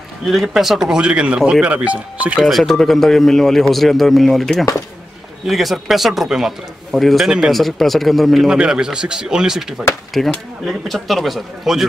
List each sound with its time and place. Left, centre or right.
0.2 s speech: centre
2.4 s a man's voice: centre